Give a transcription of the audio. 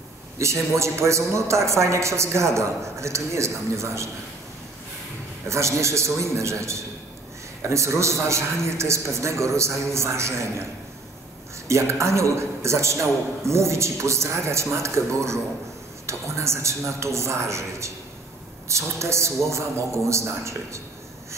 Dzisiaj młodzi powiedzą, no tak, fajnie ksiądz gada, ale to nie jest dla mnie ważne. Ważniejsze są inne rzeczy. A więc rozważanie to jest pewnego rodzaju ważenie. Jak anioł zaczynał mówić i pozdrawiać Matkę Bożą, to ona zaczyna to ważyć. Co te słowa mogą znaczyć?